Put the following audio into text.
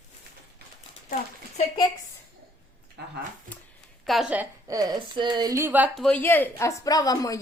Так, це кекс. Ага. Каже, зліва твоє, а справа моє.